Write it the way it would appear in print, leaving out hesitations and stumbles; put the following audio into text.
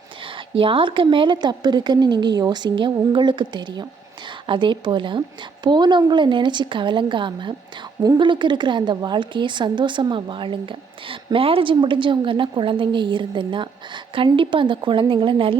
யாருக்கு மேலே தப்பு இருக்குன்னு நீங்கள் யோசிங்க, உங்களுக்கு தெரியும். அதே போல் போனவங்களை நினச்சி கலங்காமல் உங்களுக்கு இருக்கிற அந்த வாழ்க்கையை சந்தோஷமாக வாழுங்க. மேரேஜ் முடிஞ்சவங்கன்னா குழந்தைங்க இருந்துன்னா கண்டிப்பாக அந்த குழந்தைங்கள நல்ல.